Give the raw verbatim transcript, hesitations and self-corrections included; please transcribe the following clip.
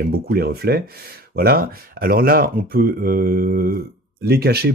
J'aime beaucoup les reflets. Voilà. Alors là, on peut euh, les cacher.